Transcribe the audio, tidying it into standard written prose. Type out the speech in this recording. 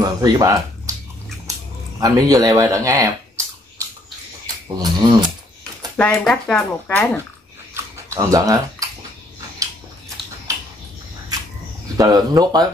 Thì các bạn ăn miếng dưa leo đỡ ngán em. Đây em gắp cho anh một cái nè. Ăn giận hả? Trời ơi, nuốt á.